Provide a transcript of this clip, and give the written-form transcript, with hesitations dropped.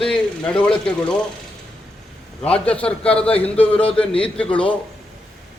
ನಡವಳಿಕೆಗಳು, ರಾಜ್ಯ ಸರ್ಕಾರದ ಹಿಂದೂ ವಿರೋಧಿ ನೀತಿಗಳು.